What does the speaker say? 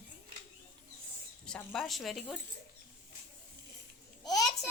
શાબાશ, very good.